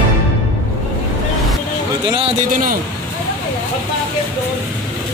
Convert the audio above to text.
Dito na, dito na.